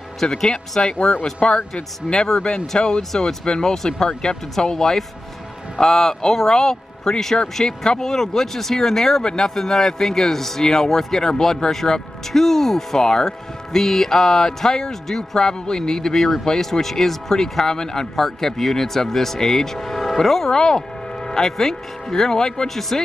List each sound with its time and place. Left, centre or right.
0.2 s speech: centre
1.5 s a man's voice: left
3.0 s speech: centre